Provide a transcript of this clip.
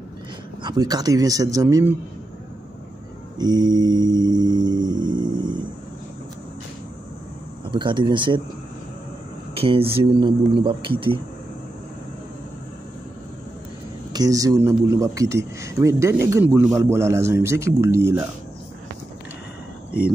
Apre 87 zanmi m, e apre 87, 15 se youn nan boul nou pap kite. 15 se youn nan boul nou pap kite. Ebyen, dènye grenn boul nou pral ba w la la zanmi m, se ki boul li ye la? E.